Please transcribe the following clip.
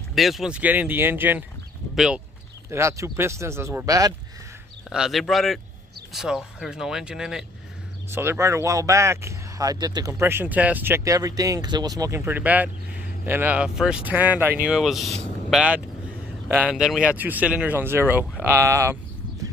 This one's getting the engine built. It had two pistons that were bad. They brought it, so there's no engine in it. So they brought it a while back. I did the compression test, checked everything because it was smoking pretty bad. And first hand, I knew it was bad. And then we had two cylinders on zero.